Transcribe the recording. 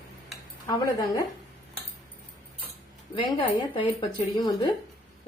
அவ்வளோதாங்க, வெங்காய தயிர் பச்சடியும் வந்து.